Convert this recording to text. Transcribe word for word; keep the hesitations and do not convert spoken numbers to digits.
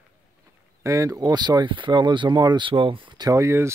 And also, fellas, I might as well tell you.